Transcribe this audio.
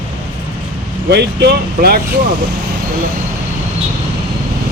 White, black, ಅದು ಎಲ್ಲ.